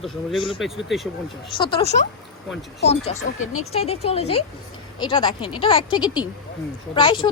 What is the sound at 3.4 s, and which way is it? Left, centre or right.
Speech, left.